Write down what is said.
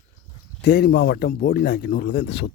தேனி மாவட்டம் போடிநாயக்கனூரில் தான் இந்த சொத்து.